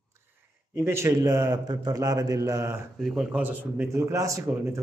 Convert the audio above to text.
Invece per parlare di qualcosa sul metodo classico, il metodo